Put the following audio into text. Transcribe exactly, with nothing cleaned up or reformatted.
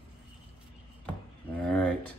All right.